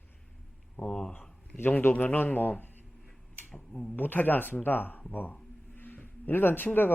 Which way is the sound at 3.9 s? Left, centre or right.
Left.